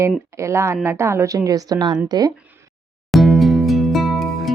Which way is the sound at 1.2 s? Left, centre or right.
Right.